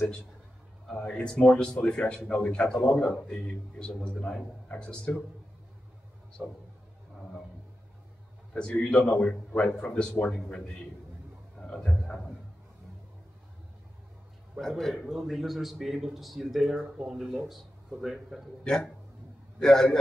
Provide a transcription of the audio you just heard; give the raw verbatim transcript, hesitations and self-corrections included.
Uh, it's more useful if you actually know the catalog that the user was denied access to. So, because um, you, you don't know where, right from this warning where the uh, attempt happened. By the way, will the users be able to see their own logs for their catalog? Yeah. Yeah, I,